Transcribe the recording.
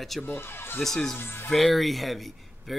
This is very heavy.